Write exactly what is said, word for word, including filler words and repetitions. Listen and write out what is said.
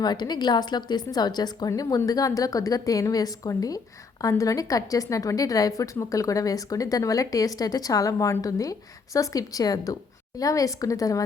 వాటిని గ్లాస్లోకి తీసి సర్వ్ చేసుకోండి. ముందుగా అందులో కొద్దిగా తేనె వేసుకోండి. అందులోని కట్ చేసినటువంటి డ్రై ఫ్రూట్స్ ముక్కలు కూడా వేసుకోండి. దానివల్ల టేస్ట్ అయితే చాలా బాగుంటుంది. సో స్కిప్ చేయొద్దు. ఇలా వేసుకున్న తర్వాత.